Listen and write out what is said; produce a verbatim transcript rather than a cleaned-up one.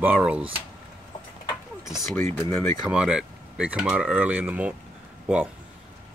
Burrows to sleep, and then they come out at they come out early in the morning. Well,